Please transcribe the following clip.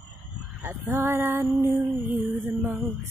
I thought I knew you the most.